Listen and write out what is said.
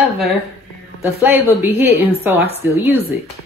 However, the flavor be hitting, so I still use it.